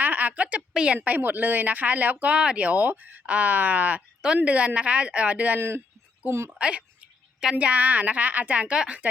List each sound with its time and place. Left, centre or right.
0.0 s a sound: right
0.7 s a woman's voice: centre
1.0 s a woman's voice: right
2.3 s a woman's voice: right
5.5 s speech: right
6.2 s a woman's voice: right
6.6 s a sound: right
7.5 s a woman's voice: right